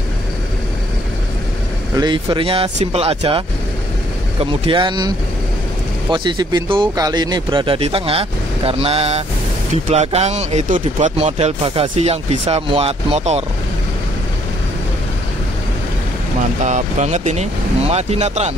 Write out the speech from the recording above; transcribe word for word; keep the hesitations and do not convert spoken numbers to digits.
Liverynya simple aja. Kemudian posisi pintu kali ini berada di tengah karena di belakang itu dibuat model bagasi yang bisa muat motor. Mantap banget ini Madina Trans.